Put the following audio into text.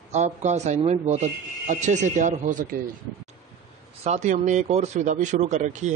आपका असाइनमेंट बहुत अच्छे से तैयार हो सके। साथ ही हमने एक और सुविधा भी शुरू कर रखी।